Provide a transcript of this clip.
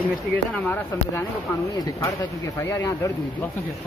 Investigation हमारा संवैधानिक और कानूनी अधिकार था, क्योंकि FIR यहाँ दर्ज हुई थी।